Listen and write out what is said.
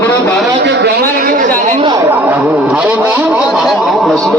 તમારે કેવું ચાલે? મારું નામ.